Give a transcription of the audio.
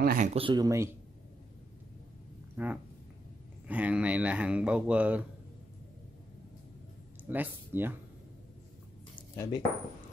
Là hàng của Suzumi. Đó. Hàng này là hàng Power Less gì đó. Để biết.